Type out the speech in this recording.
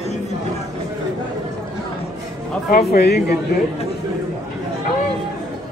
Hafu eyingidde.